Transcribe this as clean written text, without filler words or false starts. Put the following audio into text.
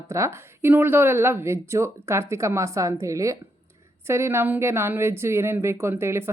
ಮಾತ್ರ. ಇನ್ನು ಉಳಿದವರೆಲ್ಲ ವೆಜ್ಜು, ಕಾರ್ತಿಕ ಮಾಸ ಅಂಥೇಳಿ. ಸರಿ, ನಮಗೆ ನಾನ್ ವೆಜ್ಜು ಏನೇನು ಬೇಕು ಅಂತೇಳಿ.